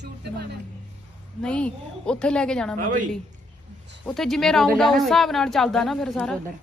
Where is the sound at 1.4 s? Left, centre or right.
Centre.